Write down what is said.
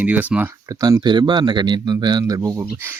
દિવસમાં. ત્રણ ફેરે બહાર નખાય, ત્રણ ફેરે અંદર બપોર.